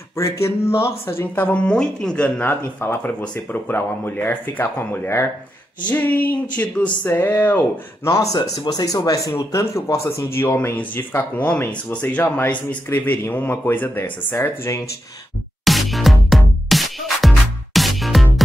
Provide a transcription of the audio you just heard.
Porque, nossa, a gente tava muito enganado em falar pra você procurar uma mulher, ficar com a mulher. Gente do céu! Nossa, se vocês soubessem o tanto que eu gosto assim de homens, de ficar com homens, vocês jamais me escreveriam uma coisa dessa, certo, gente?